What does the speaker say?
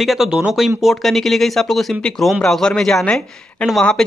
ठीक है, तो दोनों को इंपोर्ट करने के लिए गाइस आप लोगों को simply Chrome browser में जाना है एंड वहां पे।